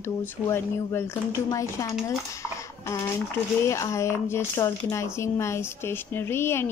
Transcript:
Those who are new, welcome to my channel. And today I am just organizing my stationery and